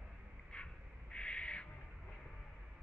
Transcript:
(no speech)